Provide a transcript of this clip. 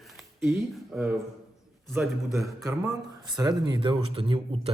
І ззаді буде карман, всередині йде у штанів.